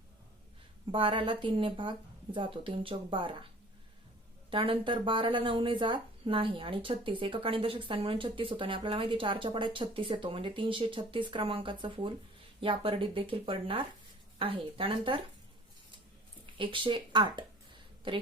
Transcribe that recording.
12ला 3ने भाग जातो, 3 चौक 12. त्यानंतर 12ला 9ने जात नाही आणि 36 एकक आणि दशक स्थान मिळून 36 होतो आणि आपल्याला माहिती आहे 4च्या पाड्यात 36 येतो, म्हणजे 336 क्रमांकाचं फूल या परडीत देखील पडणार आहे. त्यानंतर 108, तर.